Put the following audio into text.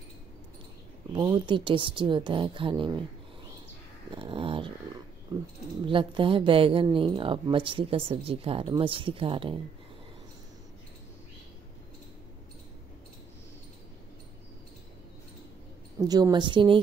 बहुत ही टेस्टी होता है खाने में और लगता है बैगन नहीं, अब मछली का सब्जी मछली खा रहे हैं। जो मछली नहीं।